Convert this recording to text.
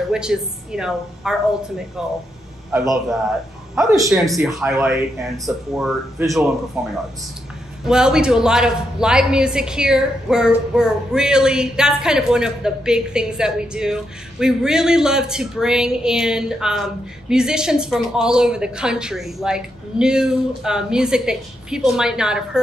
Which is, you know, our ultimate goal. I love that. How does SHAMC highlight and support visual and performing arts? Well, we do a lot of live music here. We're really, that's kind of one of the big things that we do. We really love to bring in musicians from all over the country, like new music that people might not have heard.